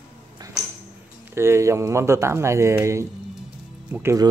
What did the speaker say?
Thì dòng Monster 8 này thì 1,5 triệu.